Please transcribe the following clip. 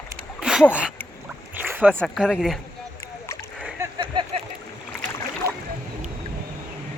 ಸಕ್ಕತ್ತಾಗಿದೆ.